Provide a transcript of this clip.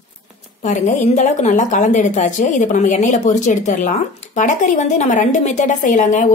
பாருங்க, இந்த அளவுக்கு நல்லா கலந்து எடுத்தாச்சு. இது இப்போ நம்ம எண்ணெயில பொரிச்சு எடுத்துடலாம். வடைக்கறி வந்து நம்ம ரெண்டு மெத்தடா செய்யலாங்க.